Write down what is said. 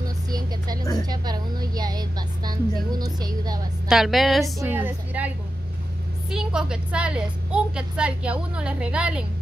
Unos 100 quetzales, mucha, para uno ya es bastante, uno se ayuda bastante. Tal vez. Les voy a decir algo. 5 quetzales, un quetzal que a uno le regalen.